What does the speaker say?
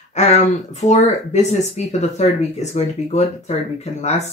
For business people, the third week is going to be good. The third week can last.